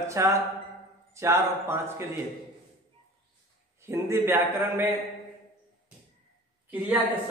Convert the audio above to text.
कक्षा 4 और 5 के लिए हिंदी व्याकरण में क्रिया के।